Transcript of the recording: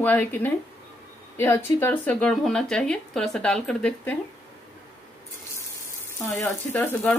हुआ है कि नहीं। यह अच्छी तरह से गर्म होना चाहिए। थोड़ा सा डालकर देखते हैं। हाँ, यह अच्छी तरह से गर्म।